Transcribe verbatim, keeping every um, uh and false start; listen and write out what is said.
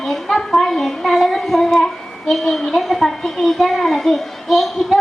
என்னப்பா என்ன அழகுன்னு சொல்ற? என்னை விட இந்த பச்சை கிளி தான் அழகு. என்கிட்ட.